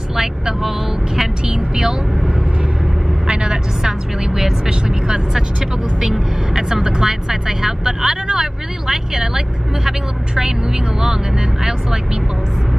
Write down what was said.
Like the whole canteen feel. I know that just sounds really weird, especially because it's such a typical thing at some of the client sites I have, but I don't know, I really like it. I like having a little train moving along, and then I also like meatballs.